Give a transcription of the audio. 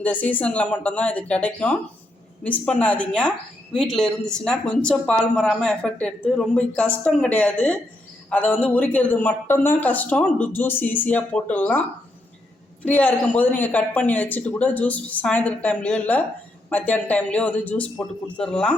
இந்த சீசனில் மட்டும்தான் இது கிடைக்கும். மிஸ் பண்ணாதீங்க. வீட்டில் இருந்துச்சுன்னா கொஞ்சம் பால் மராமல் எஃபெக்ட் எடுத்து, ரொம்ப கஷ்டம் கிடையாது. அதை வந்து உரிக்கிறது மட்டும்தான் கஷ்டம். ஜூஸ் ஈஸியாக போட்டுடலாம். ஃப்ரீயாக இருக்கும்போது நீங்கள் கட் பண்ணி வச்சுட்டு கூட ஜூஸ் சாயந்தரம் டைம்லேயோ இல்லை மத்தியான டைம்லேயோ வந்து ஜூஸ் போட்டு கொடுத்துடலாம்.